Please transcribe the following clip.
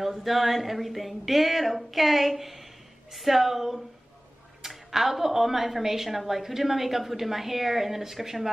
Nails done, everything did, okay? So I'll put all my information of like who did my makeup, who did my hair in the description box.